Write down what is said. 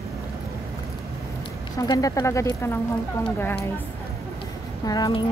So, ang ganda talaga dito ng Hong Kong, guys. Maraming